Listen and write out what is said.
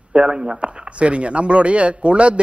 சேலங்கய்யா. சரிங்க, நம்மளுடைய குல